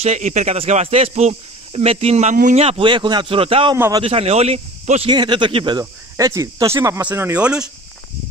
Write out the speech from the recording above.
Υπερκατασκευαστές που με την μαμουνιά που έχω να τους ρωτάω, μου απαντούσαν όλοι πώς γίνεται το γήπεδο. Έτσι, το σήμα που μας ενώνει όλους.